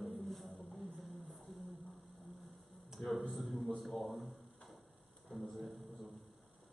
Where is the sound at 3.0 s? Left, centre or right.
Centre.